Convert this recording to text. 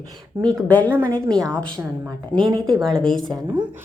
మీకు బెల్లం అనేది మీ ఆప్షన్ అనమాట. నేనైతే ఇవాళ వేసాను.